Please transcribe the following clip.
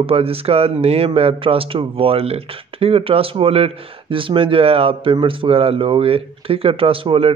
ऊपर जिसका नेम है ट्रस्ट वॉलेट, ठीक है। ट्रस्ट वॉलेट जिसमें जो है आप पेमेंट्स वगैरह लोगे, ठीक है। Trust wallet.